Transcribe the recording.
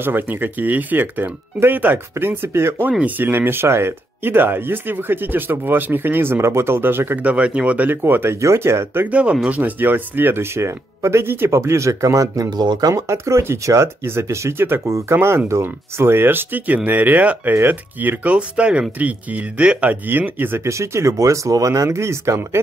Никакие эффекты. Да и так, в принципе, он не сильно мешает. И да, если вы хотите, чтобы ваш механизм работал, даже когда вы от него далеко отойдете, тогда вам нужно сделать следующее. Подойдите поближе к командным блокам, откройте чат и запишите такую команду. Slash ticking area add circle, ставим 3 тильды, 1 и запишите любое слово на английском.